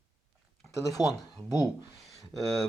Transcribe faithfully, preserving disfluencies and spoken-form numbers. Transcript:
Телефон був е,